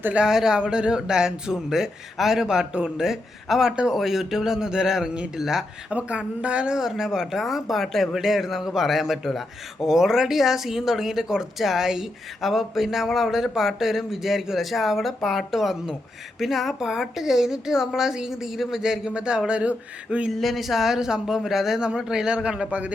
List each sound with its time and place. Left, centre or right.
0.3 s a man's voice: centre
5.9 s speech: right
6.7 s a man's voice: centre
19.1 s a man's voice: right
20.3 s a man's voice: centre; by 22.7 s right